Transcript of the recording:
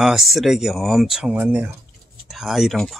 아, 쓰레기 엄청 많네요. 다 이런